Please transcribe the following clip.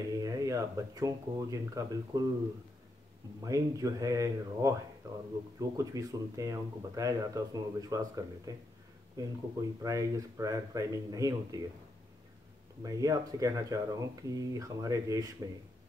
नहीं है, या बच्चों को जिनका बिल्कुल माइंड जो है रॉ है और वो जो कुछ भी सुनते हैं, उनको बताया जाता है, उसमें वो विश्वास कर लेते हैं, तो इनको कोई प्रायर प्राइमिंग नहीं होती है। तो मैं ये आपसे कहना चाह रहा हूँ कि हमारे देश में।